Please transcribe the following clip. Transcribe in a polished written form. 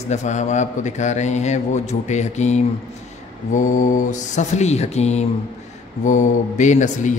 इस दफ़ा हम आपको दिखा रहे हैं वो झूठे हकीम, वो सफली हकीम, वो बेनस्ली।